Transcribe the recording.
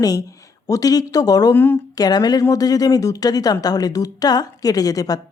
অতিরিক্ত গরম ক্যারামেলের মধ্যে যদি আমি দুধটা দিতাম তাহলে দুধটা কেটে যেতে পারত।